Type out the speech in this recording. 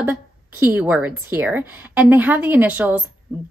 Keywords here, and they have the initials